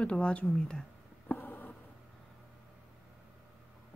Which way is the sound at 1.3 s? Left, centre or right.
Left.